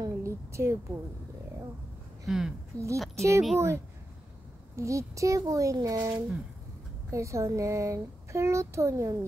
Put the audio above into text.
리틀보이예요. 이름이? 리틀보이는 그래서는 플루토늄.